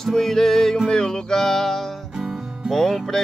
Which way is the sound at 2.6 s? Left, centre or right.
Centre.